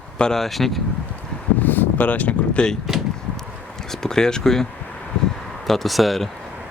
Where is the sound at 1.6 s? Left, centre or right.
Left.